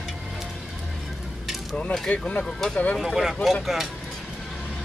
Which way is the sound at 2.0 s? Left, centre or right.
Left.